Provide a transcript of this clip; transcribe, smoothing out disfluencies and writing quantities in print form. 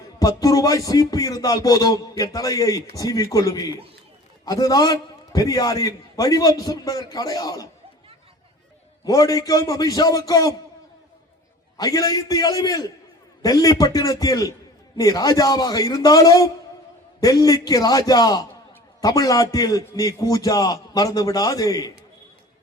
10 ரூபாய் சீப்பு இருந்தால் போதும், என் தலையை சீவிக் கொள்ளுவீர். அதுதான் பெரியாரின் வழிவம்சம் என்பதற்கு அடையாளம். மோடிக்கும் அமித்ஷாவுக்கும் அகில இந்திய அளவில் டெல்லி பட்டினத்தில் நீ ராஜாவாக இருந்தாலும் டெல்லிக்கு ராஜா, தமிழ்நாட்டில் நீ கூஜா, மறந்து விடாதே.